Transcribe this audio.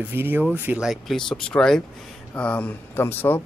Video. If you like, please subscribe, thumbs up.